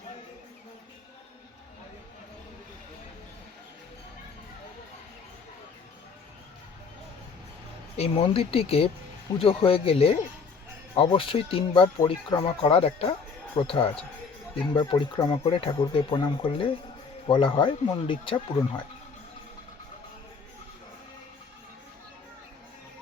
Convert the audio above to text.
এই মন্দিরটিকে পুজো হয়ে গেলে অবশ্যই তিনবার পরিক্রমা করার একটা প্রথা আছে। তিনবার পরিক্রমা করে ঠাকুরকে প্রণাম করলে বলা হয় মনের ইচ্ছা পূরণ হয়।